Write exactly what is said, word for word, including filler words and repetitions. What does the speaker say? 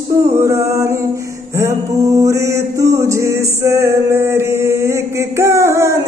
पुरानी है पूरी तुझसे मेरी एक कहानी।